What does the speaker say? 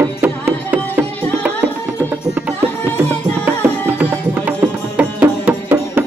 (no speech)